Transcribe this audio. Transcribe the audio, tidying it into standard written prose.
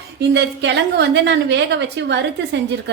இந்த கிழங்கு வந்து நான் வேக வச்சு வறுத்து செஞ்சுருக்கிறேன்.